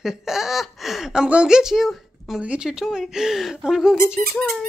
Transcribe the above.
I'm going to get you. I'm going to get your toy. I'm going to get your toy.